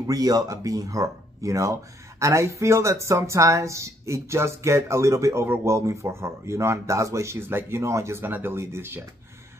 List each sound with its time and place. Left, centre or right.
0.0 s speech: right